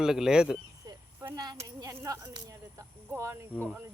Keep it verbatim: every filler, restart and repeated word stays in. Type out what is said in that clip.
లేదు.